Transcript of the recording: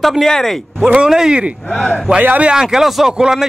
tabniyeerey. Wuxuuna yidhi waxyaabihii aan kala soo kulannay.